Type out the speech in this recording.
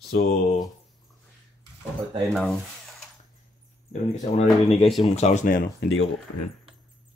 So, papalit tayo ng... Meron kasi ako naririnig guys yung sounds na yan. No? Hindi ko... Ayan.